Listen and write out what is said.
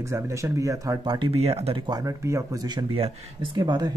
Examination भी है, third party भी है, अदर रिक्वायरमेंट भी है और पोजीशन भी है। इसके बाद है।